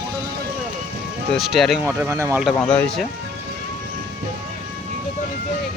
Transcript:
তো steering motor ভ্যানে মালটা বাঁধা হয়েছে।